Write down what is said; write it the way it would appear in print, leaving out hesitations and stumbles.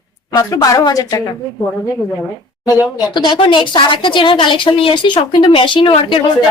মাত্র 12,000 টাকা। তো দেখো, নেক্সট আর একটা চেনের কালেকশন নিয়ে আসছি, সব কিন্তু মেশিন ওয়ার্কের মধ্যে।